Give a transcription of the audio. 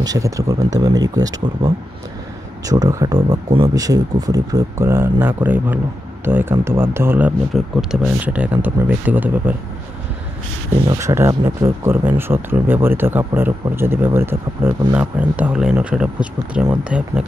সেক্ষেত্রে করবেন। তবে আমি রিকোয়েস্ট করব, ছোটোখাটো বা কোনো বিষয়ে কুফরি প্রয়োগ করা না করাই ভালো। তো একান্ত বাধ্য হলে আপনি প্রয়োগ করতে পারেন, সেটা একান্ত আপনার ব্যক্তিগত ব্যাপার। এই নকশাটা আপনি প্রয়োগ করবেন শত্রুর ব্যবহৃত কাপড়ের উপর। যদি ব্যবহৃত কাপড়ের উপর না পারেন তাহলে এই নকশাটা ভোজপত্রের মধ্যে আপনাকে।